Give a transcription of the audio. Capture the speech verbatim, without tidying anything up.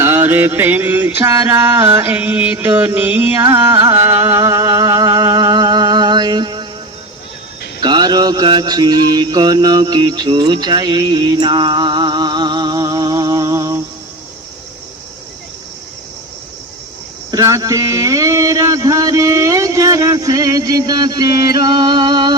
আর প্রেম ছাড়া এই দুনিয়ায় কারো কাছে কোনো কিছু চাই না। রাতের আধারে যারা সেজদাতে।